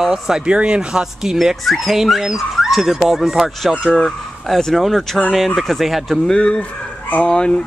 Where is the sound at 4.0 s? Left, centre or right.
Centre.